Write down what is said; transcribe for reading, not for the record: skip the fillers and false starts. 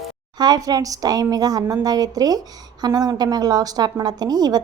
Hi friends, time ಈಗ 11 ಆಗೈತ್ರಿ. 11 ಗಂಟೆ ಮ್ಯಾಗ ಲಾಗ್ ಸ್ಟಾರ್ಟ್ ಮಾಡತ್ತೀನಿ ಇವತ್ತು.